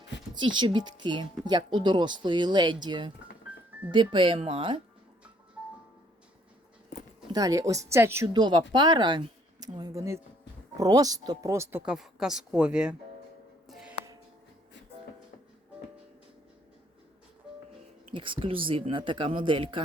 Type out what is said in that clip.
Ці чобітки, як у дорослої леді, ДПМА. Далі ось ця чудова пара. Ой, вони просто-просто казкові. Ексклюзивна така моделька.